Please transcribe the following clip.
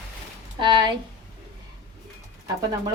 Hi. അപ്പം നമ്മൾ